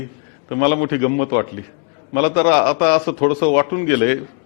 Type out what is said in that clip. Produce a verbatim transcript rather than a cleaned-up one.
तर मला मोठी गंमत वाटली. मला तर आता असं थोडंसं वाटून गेलंय.